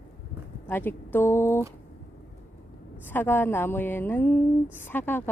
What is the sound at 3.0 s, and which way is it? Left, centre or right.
A woman's voice, centre.